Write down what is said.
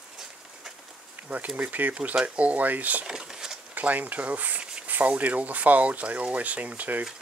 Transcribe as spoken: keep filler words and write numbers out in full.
Working with pupils, they always claim to have folded all the folds. They always seem to.